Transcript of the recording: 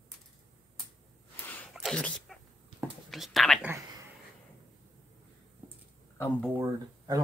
Stop it. I'm bored. I don't.